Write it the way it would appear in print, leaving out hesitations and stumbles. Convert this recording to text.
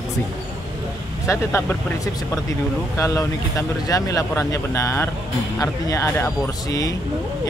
Saya tetap berprinsip seperti dulu, kalau Nikita Mirzani laporannya benar, artinya ada aborsi,